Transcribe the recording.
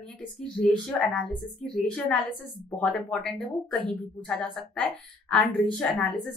है किसकी, ratio analysis की। रेशियो एनालिसिस बहुत इंपॉर्टेंट है, वो कहीं भी पूछा जा सकता है। And ratio analysis.